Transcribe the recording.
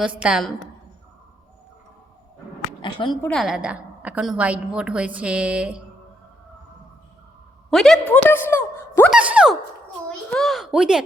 বসতাম। এখন পুরো আলাদা, এখন হোয়াইট বোর্ড হয়েছে। ওই দেখ ভূত আসলো, ভূত আসলো, ওই দেখ।